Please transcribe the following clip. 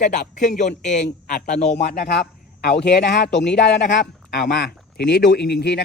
จะดับเครื่องยนต์เองอัตโนมัตินะครับเอาโอเคนะฮะตรงนี้ได้แล้วนะครับเอามา ทีนี้ดูอีกหนึ่งทีนะ